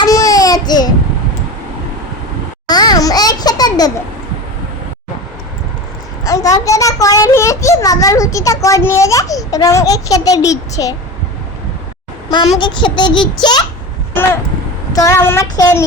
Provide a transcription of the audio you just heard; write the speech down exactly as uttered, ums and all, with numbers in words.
আছে। মা আমাকে খেতে দেবে। আমি তরকারিটা করে নিয়েছি, বাবা লুচিটা করে নিয়ে যায়, এবার আমাকে খেতে দিচ্ছে। মা আমাকে খেতে দিচ্ছে, তোরা আমরা খেয়ে।